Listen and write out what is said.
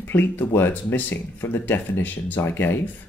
Complete the words missing from the definitions I gave.